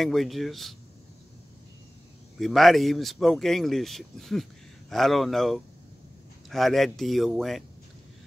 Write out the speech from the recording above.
Languages. We might have even spoke English. I don't know how that deal went.